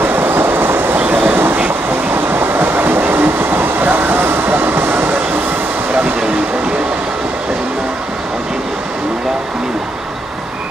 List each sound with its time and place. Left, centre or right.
0.0 s train: right
4.5 s train: right